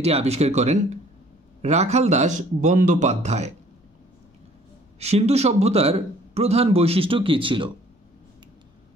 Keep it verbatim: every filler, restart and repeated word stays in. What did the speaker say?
এটি আবিষ্কার করেন রাখাল দাস বন্দ্যোপাধ্যায়। সিন্ধু সভ্যতার প্রধান বৈশিষ্ট্য কী ছিল?